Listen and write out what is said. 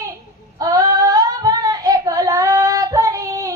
અભણ 1 લાખની.